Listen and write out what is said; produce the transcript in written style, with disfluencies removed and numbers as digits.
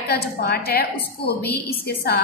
का जो पार्ट है उसको भी इसके साथ।